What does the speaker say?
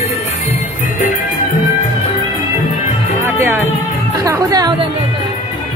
आउँदै आउँदैन।